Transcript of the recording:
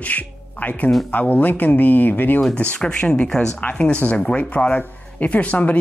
I will link in the video description because I think this is a great product. If you're somebody